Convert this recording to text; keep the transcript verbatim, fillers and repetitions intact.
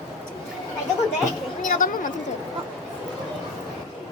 나 이 정도는 돼. 언니, 나도 한 번만 틴트. 어.